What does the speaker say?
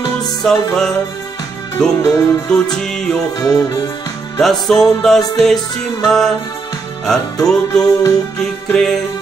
Nos salvar do mundo de horror, das ondas deste mar, a todo o que crê.